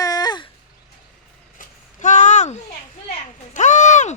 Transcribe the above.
ทอง ทอง